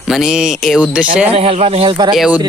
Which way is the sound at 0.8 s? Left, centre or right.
Right.